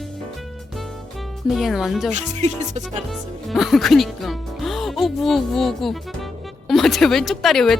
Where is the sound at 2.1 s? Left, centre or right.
Right.